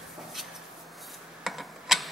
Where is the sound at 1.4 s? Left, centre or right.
Centre.